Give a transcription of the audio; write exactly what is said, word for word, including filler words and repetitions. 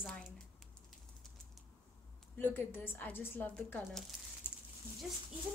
Design. Look at this, I just love the color. Just even